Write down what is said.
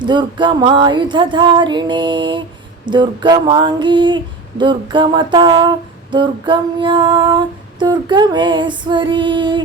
దుర్గమాయుధధారిణి దుర్గమాంగి దుర్గమత దుర్గమ్యా దుర్గమేశ్వరి.